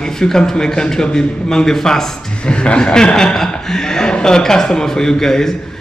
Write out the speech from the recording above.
If you come to my country, I'll be among the first customer for you guys.